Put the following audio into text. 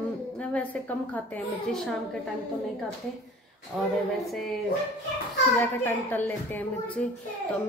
वैसे कम खाते हैं मिर्ची, शाम के टाइम तो नहीं खाते, और वैसे सुबह के टाइम तल लेते हैं मिर्ची। तो।